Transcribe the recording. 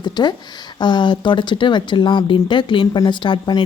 எடுத்துகிட்டு தொடச்சிட்டு வச்சிடலாம் அப்படின்ட்டு க்ளீன் பண்ண ஸ்டார்ட் பண்ணி.